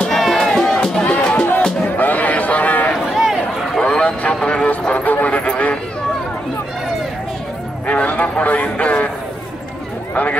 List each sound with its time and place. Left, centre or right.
0.1 s music: centre
1.0 s music: left
1.9 s a sound: left
3.2 s run: centre
3.8 s vehicle: left
7.8 s a sound: left